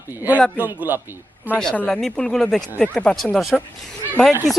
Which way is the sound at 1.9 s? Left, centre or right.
Centre.